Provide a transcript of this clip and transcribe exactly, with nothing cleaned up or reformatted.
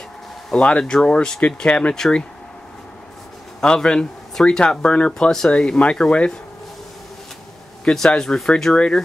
A lot of drawers, good cabinetry, oven, three top burner plus a microwave, good sized refrigerator.